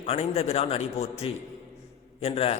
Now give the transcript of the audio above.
அணைந்த பிரான் அடி போற்றி என்ற.